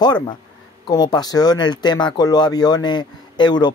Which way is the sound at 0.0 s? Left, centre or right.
Centre.